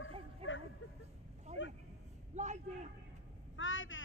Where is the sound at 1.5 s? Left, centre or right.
Right.